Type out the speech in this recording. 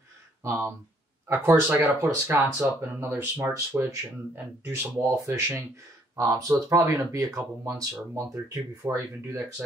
Of course, I got to put a sconce up and another smart switch and do some wall fishing. So it's probably going to be a couple months or a month or two before I even do that, because I